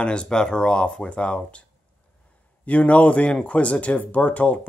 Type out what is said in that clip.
Is better off without. You know the inquisitive Bertolt.